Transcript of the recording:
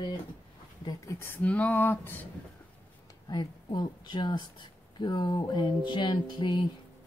That it's not. I will just go and gently.